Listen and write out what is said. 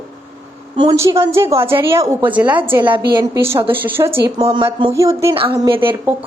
মুন্সিগঞ্জে গজারিয়া উপজেলা জেলা বিএনপির সদস্য সচিব মোহাম্মদ মহিউদ্দিন আহমেদের পক্ষ।